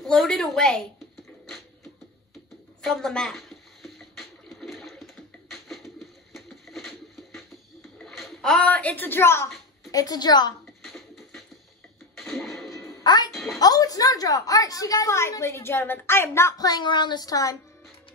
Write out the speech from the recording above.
Floated away from the map. Oh, it's a draw. It's a draw. All right. Oh, it's not a draw. All right, see you guys. Bye, ladies and gentlemen. I am not playing around this time.